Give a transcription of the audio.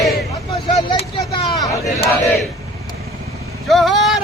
పద్మశాలి ఐక్యత. జోహార్.